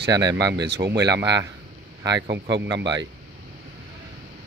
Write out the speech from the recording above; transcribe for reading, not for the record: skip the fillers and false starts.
Xe này mang biển số 15A 20057.